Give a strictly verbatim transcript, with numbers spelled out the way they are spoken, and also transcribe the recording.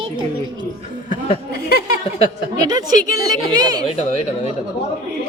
এটা chicken leg piece. এটা দাও, এটা দাও, এটা দাও।